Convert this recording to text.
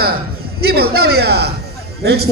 Y Moldavia. Next.